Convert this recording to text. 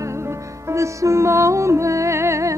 This moment.